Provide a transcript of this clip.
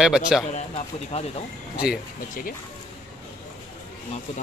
है बच्चा। मैं आपको दिखा देता हूँ जी। बच्चे के। मैं आपको।